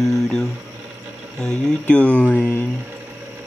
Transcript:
How you doing?